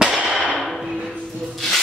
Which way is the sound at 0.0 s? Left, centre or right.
Centre.